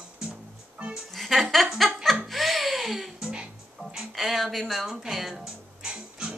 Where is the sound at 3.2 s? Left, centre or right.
Right.